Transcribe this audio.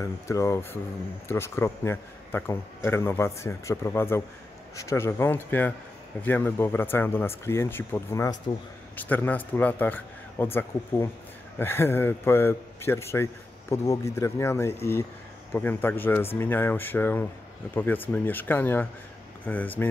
Troszkrotnie taką renowację przeprowadzał. Szczerze wątpię. Wiemy, bo wracają do nas klienci po 12-14 latach od zakupu pierwszej podłogi drewnianej i powiem tak, że zmieniają się, powiedzmy, mieszkania,